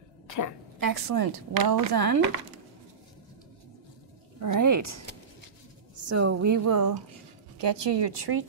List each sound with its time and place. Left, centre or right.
0.7 s speech: right
4.4 s speech: right
6.0 s speech: right
7.6 s a woman's voice: right